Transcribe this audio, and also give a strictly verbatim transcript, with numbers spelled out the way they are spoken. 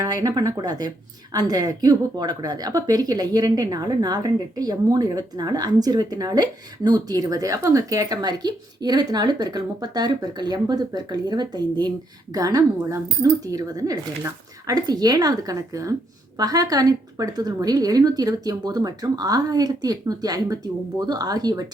என்ன பண்ணக்கூடாது? அந்த கியூபு போடக்கூடாது. அப்போ பெருக்கில இரண்டு நாலு, நாலு ரெண்டு எட்டு, எம்மூணு இருபத்தி நாலு, அஞ்சு இருபத்தி நாலு, நூற்றி இருபது. அப்போ அங்கே கேட்ட மாதிரிக்கு இருபத்தி நாலு பெருக்கல் முப்பத்தாறு பெருக்கல் எண்பது பெருக்கல் இருபத்தைந்தின் கனமூலம் நூற்றி இருபதுன்னு எழுதிடலாம். அடுத்து ஏழாவது கணக்கு, பகா கணிப்படுத்துதல் முறையில் எழுநூற்றி இருபத்தி ஒம்பது மற்றும் ஆறாயிரத்தி எட்நூற்றி ஐம்பத்தி ஒம்பது ஆகியவற்றின்.